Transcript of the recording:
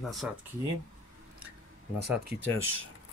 Nasadki. Nasadki też.